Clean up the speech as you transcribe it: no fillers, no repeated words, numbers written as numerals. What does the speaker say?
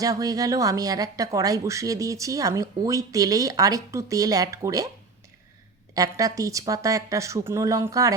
হয়ে গেল। আমি আর একটা কড়াই বসিয়ে দিয়েছি। আমি ওই তেলেই আরেকটু তেল অ্যাড করে একটা তেজপাতা, একটা শুকনো লঙ্কা আর